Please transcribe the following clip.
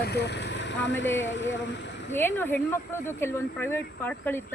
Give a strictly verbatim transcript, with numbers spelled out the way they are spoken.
ಆಮೇಲೆ ಏನು ಹೆಣ್ಮಕ್ಳದು ಕೆಲವೊಂದು ಪ್ರೈವೇಟ್ ಪಾರ್ಟ್ಗಳಿರ್ತವೆ.